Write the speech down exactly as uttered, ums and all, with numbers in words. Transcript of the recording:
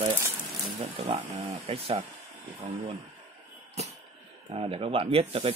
Đây, hướng dẫn các bạn à, cách sạc dự phòng luôn, à, để các bạn biết là cái.